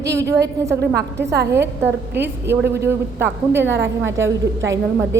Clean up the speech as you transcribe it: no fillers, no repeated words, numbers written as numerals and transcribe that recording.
जे व्हिडिओ आहेत ते सगळे मागचेच आहेत, तर प्लीज एवढे व्हिडिओ मी टाकून देणार आहे माझ्या व्हिडिओ चॅनलमध्ये.